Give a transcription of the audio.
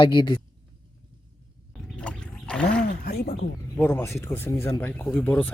লাগিয়ে দিচ্ছি। না, আরে বাবু, বড় মাছ হিট করছে মিজান ভাই, খুবই বড়।